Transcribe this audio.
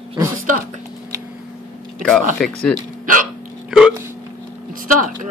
This is stuck. It's stuck. Got to fix it. It's stuck.